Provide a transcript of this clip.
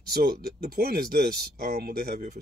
So the point is this. What they have here for